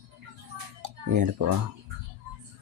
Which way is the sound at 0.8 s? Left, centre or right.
Right.